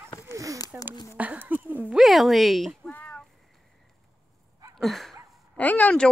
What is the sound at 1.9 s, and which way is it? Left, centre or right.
Speech, centre.